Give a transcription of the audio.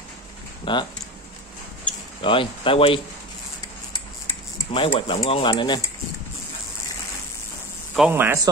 Đó. Rồi, tay quay. Máy hoạt động ngon lành anh em. Con mã số.